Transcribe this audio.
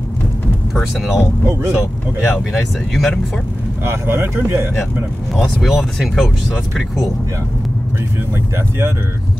Person at all. Oh, really? So, yeah, it'll be nice. You met him before? Have I met Jordan? Yeah. Yeah. Met him before. Awesome. We all have the same coach, so that's pretty cool. Yeah. Are you feeling like death yet, or?